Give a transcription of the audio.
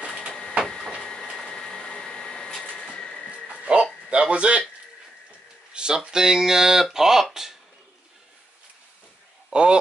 Oh, that was it. Something popped. Oh,